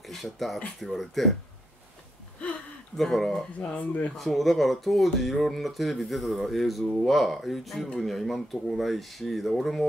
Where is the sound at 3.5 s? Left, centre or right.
Left.